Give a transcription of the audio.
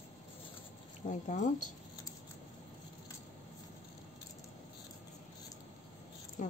Like that.